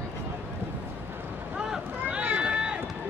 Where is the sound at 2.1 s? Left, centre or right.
Right.